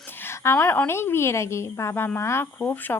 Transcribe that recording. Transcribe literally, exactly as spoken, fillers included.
আমার অনেক বিয়ের আগে বাবা মা খুব শখ।